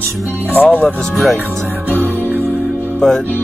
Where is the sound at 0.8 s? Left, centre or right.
Centre.